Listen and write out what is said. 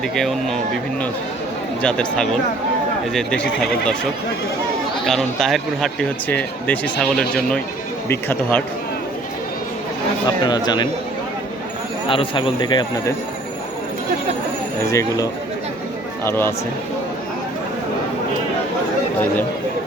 এদিকে অন্য বিভিন্ন জাতের ছাগল, এই যে দেশি ছাগল দর্শক, কারণ তাহেরপুর হাটটি হচ্ছে দেশি ছাগলের জন্যই বিখ্যাত হাট, আপনারা জানেন। আরও ছাগল দেখাই আপনাদের, এই যে এগুলো আরও আছে, এই যে।